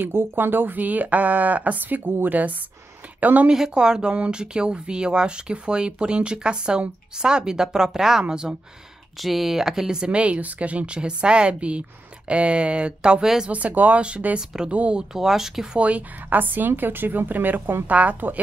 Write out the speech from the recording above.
Quando eu vi as figuras. Eu não me recordo aonde que eu vi, eu acho que foi por indicação, sabe, da própria Amazon, de aqueles e-mails que a gente recebe, talvez você goste desse produto, acho que foi assim que eu tive um primeiro contato.